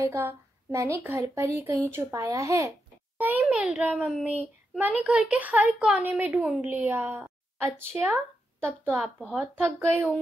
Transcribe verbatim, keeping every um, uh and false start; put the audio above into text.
मैंने घर पर ही कहीं छुपाया है। नहीं मिल रहा मम्मी, मैंने घर के हर कोने में ढूंढ लिया। अच्छा, तब तो आप बहुत थक गए होंगे।